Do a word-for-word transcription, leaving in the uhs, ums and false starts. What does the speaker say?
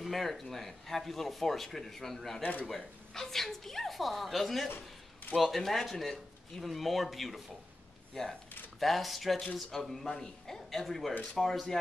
American land. Happy little forest critters running around everywhere. That sounds beautiful. Doesn't it? Well, imagine it even more beautiful. Yeah. Vast stretches of money Oh. everywhere, as far as the